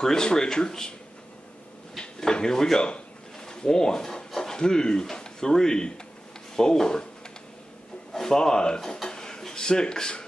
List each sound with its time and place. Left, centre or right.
0.0 s speech: centre
2.0 s speech: centre
2.8 s a sound: centre
6.5 s speech: centre
8.1 s speech: centre